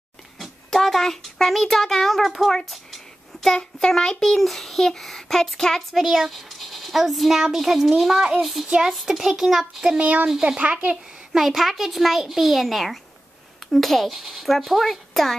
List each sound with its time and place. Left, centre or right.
0.4 s a child's voice: centre
3.5 s a child's voice: centre
9.9 s speech: right
10.2 s speech: centre
11.3 s a child's voice: centre